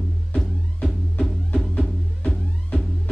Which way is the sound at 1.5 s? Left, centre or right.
Left.